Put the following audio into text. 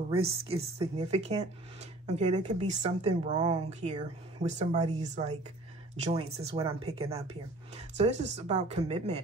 Risk is significant. Okay, there could be something wrong here with somebody's like joints is what I'm picking up here. So this is about commitment.